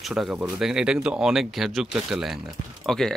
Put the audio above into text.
টাকা পড়বে। দেখেন এটা কিন্তু অনেক ঘেরযুক্ত একটা লেহেঙ্গা। ওকে।